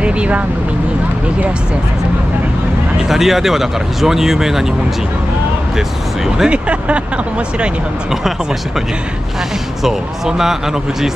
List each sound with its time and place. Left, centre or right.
0.0 s vehicle: right
3.0 s speech: centre
5.8 s speech: centre
6.5 s speech: right
9.8 s speech: centre